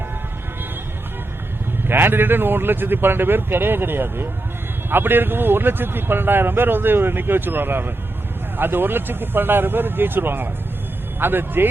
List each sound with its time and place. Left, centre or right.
1.9 s a man's voice: right